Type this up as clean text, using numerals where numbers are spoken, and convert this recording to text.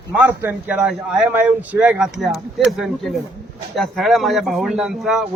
मार सहन केला, आयामायून शिव्या घातल्या, ते सहन केलं. त्या सगळ्या माझ्या भावंडांचा.